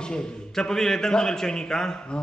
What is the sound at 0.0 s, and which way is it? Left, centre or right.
A man's voice, centre.